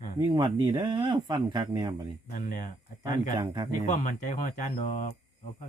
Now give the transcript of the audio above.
มีงวดนี้เด้อฟันคักแน่บัดนี้ นั่นแหละอาจารย์ก็ ฟันจังคักแน่ ในความมั่นใจของอาจารย์ดอกเอาพา